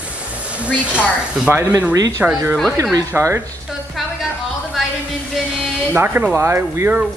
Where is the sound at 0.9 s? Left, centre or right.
Centre.